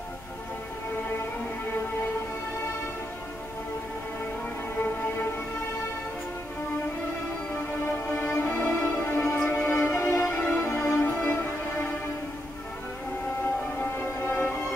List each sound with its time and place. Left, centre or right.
4.7 s music: left
7.8 s music: left
13.9 s music: left